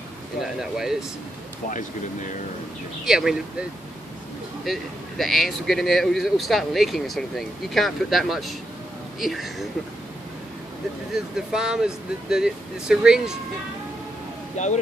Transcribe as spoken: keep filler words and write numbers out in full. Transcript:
In that, in that way, it's Flies get in there. Yeah, I mean, the, the, the ants will get in there. It'll, just, it'll start leaking and sort of thing. You can't put that much. You know, the, the, the farmers, the, the, the syringe. Yeah, I would.